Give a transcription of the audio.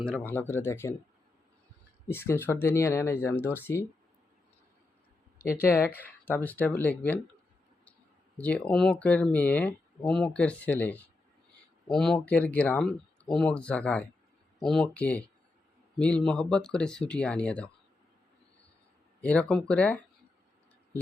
আপনারা ভালো করে দেখেন, স্ক্রিনশট দিয়ে নিয়ে নেন। এই যে আমি ধরছি, এটা এক তাবিজটা লিখবেন যে অমুকের মেয়ে, অমুকের ছেলে, অমুকের গ্রাম, অমুক জায়গায় অমুককে মিল মহব্বত করে ছুটিয়ে আনিয়ে দাও, এরকম করে।